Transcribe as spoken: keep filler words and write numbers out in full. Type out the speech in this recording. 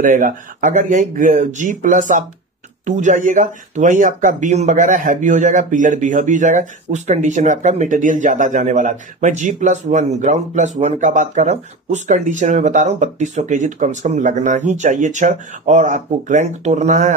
रहेगा। अगर यही जी प्लस आप टू जाइएगा तो वहीं आपका बीम वगैरह हैवी हो जाएगा, पिलर भी हैवी हो जाएगा, उस कंडीशन में आपका मटेरियल ज्यादा जाने वाला है। मैं G plus one ground plus one का बात कर रहा हूं, उस कंडीशन में बता रहा हूं बत्तीस सौ केजी तो कम से कम लगना ही चाहिए छड़। और आपको क्रैंक तोड़ना है।